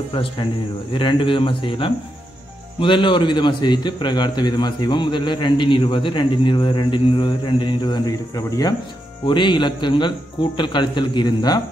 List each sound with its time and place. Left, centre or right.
0.1 s a man's voice: left